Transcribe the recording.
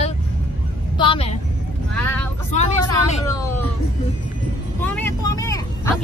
Tuame. Wow, स्वामे स्वामे। त्वामे त्वामे।